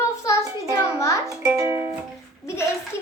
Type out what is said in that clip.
Brawl Stars videom var. Bir de eski.